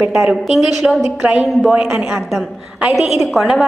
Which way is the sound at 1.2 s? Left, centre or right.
Centre.